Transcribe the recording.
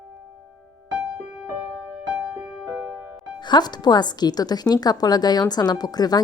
Haft płaski to technika polegająca na pokrywaniu